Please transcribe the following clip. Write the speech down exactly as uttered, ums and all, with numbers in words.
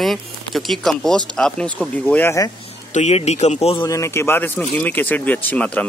क्योंकि कंपोस्ट आपने इसको भिगोया है तो ये डिकम्पोज हो जाने के बाद इसमें ह्यूमिक एसिड भी अच्छी मात्रा में।